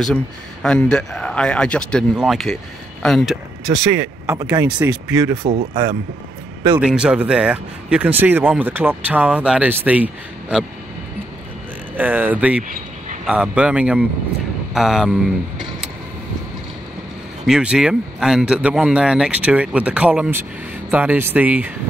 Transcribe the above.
And I just didn't like it. And to see it up against these beautiful buildings over there, you can see the one with the clock tower, that is the Birmingham Museum, and the one there next to it with the columns, that is the